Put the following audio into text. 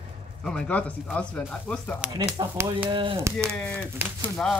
Oh mein Gott, das sieht aus wie ein Osterei. Knisterfolie! Yeah, das ist zu nah.